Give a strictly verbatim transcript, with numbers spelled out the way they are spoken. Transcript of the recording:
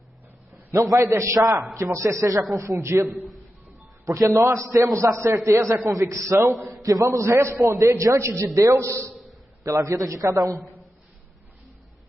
Não vai deixar que você seja confundido, porque nós temos a certeza e a convicção que vamos responder diante de Deus pela vida de cada um.